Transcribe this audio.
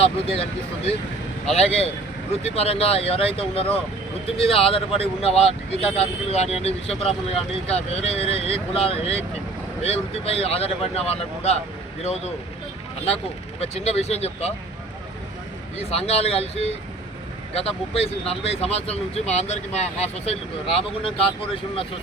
అభివృద్ధి కనిపిస్తుంది. అలాగే వృత్తిపరంగా ఎవరైతే ఉన్నారో వృత్తి మీద ఆధారపడి ఉన్న గీతా కార్మికులు కానివ్వండి, విశ్వబ్రాహ్మణులు కానీ, ఇంకా వేరే వేరే ఏ కుల ఏ ఏ వృత్తిపై ఆధారపడిన వాళ్ళకు కూడా ఈరోజు అన్నకు ఒక చిన్న విషయం చెప్తా. ఈ సంఘాలు కలిసి గత 30-40 సంవత్సరాల నుంచి మా అందరికీ మా సొసైటీ రామగుండం కార్పొరేషన్ ఉన్న.